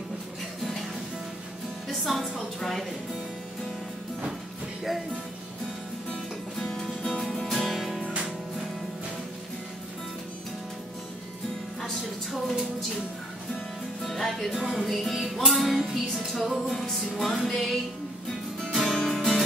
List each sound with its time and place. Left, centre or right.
2.1 s music: centre
6.6 s music: centre
12.0 s a sound: centre
14.0 s music: centre
14.5 s music: centre